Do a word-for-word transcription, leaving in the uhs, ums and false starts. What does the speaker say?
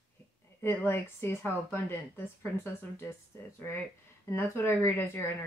It like sees how abundant this Princess of Discs is, right? And that's what I read as your energy.